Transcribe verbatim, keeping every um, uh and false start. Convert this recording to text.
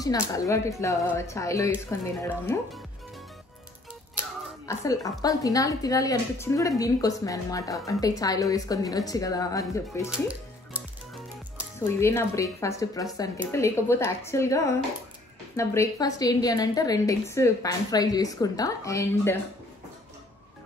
నాకు అలవాటు ఇట్లా చాయ్లో వేసుకొని తినడము. అసలు అప్పాలు తినాలి తినాలి అనిపించింది కూడా దీనికోసమే అనమాట. అంటే చాయ్లో వేసుకొని తినొచ్చు కదా అని చెప్పేసి. సో ఇదే నా బ్రేక్ఫాస్ట్ ప్రస్తుతానికైతే. లేకపోతే యాక్చువల్గా నా బ్రేక్ఫాస్ట్ ఏంటి అని అంటే రెండు eggs pan fry చేసుకుంటా అండ్.